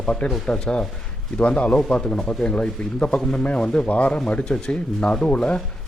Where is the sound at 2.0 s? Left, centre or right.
Centre.